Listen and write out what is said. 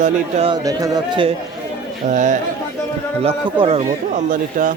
আমদানিটা দেখা যাচ্ছে লক্ষ্য করার মতো আমদানিটা।